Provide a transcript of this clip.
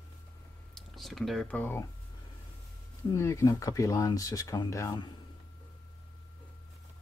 Secondary pole. You can have a couple of lines just coming down.